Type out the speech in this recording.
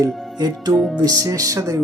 ഏറ്റവും വിശേഷതയുള്ള.